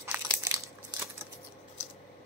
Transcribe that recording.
(no speech)